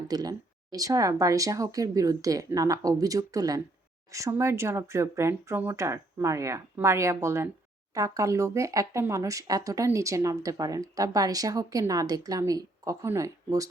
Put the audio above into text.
দিলেন। এছাড়া বারিশা হকের বিরুদ্ধে নানা অভিযোগ তোলেন একসময়ের জনপ্রিয় ব্র্যান্ড প্রমোটার মারিয়া। মারিয়া বলেন, টাকার লোভে একটা মানুষ এতটা নিচে নামতে পারেন তা বারিশা হককে না দেখলে আমি কখনোই বুঝতে।